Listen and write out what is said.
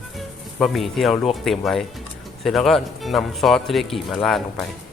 บะหมี่ที่เราลวกเตรียมไว้ เสร็จแล้วก็นำซอสเทริยากิมาราดลงไป